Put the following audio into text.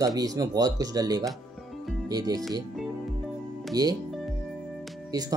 अभी इसमें बहुत कुछ डलेगा। ये देखिए, ये इसको।